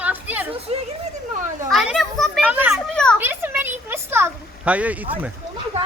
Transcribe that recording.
Atlıyorum. Suya girmedin mi hala? Anne bu beni taşımıyor. Birisi beni itmesi lazım. Hayır, itme.